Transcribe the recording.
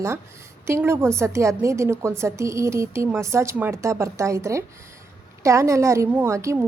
ತಿಂಗ್ಳಿಗೊಂದ್ಸತಿ, 15 ದಿನಕ್ಕೊಂದ್ಸತಿ ಈ ರೀತಿ ಮಸಾಜ್ ಮಾಡ್ತಾ ಬರ್ತಾಯಿದ್ರೆ ಟ್ಯಾನ್ ಎಲ್ಲ ರಿಮೂವ್ ಆಗಿ.